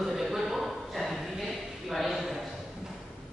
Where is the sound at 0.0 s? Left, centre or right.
Centre.